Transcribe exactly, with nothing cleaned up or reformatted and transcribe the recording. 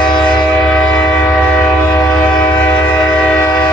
(no speech)